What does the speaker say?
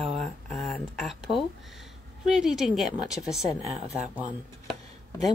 And apple. Really didn't get much of a scent out of that one. Then